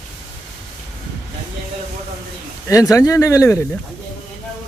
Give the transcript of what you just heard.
ஏன் சஞ்சய் வேலை வேறு இல்லையா?